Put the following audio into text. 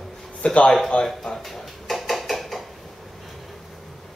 สกอยออยออย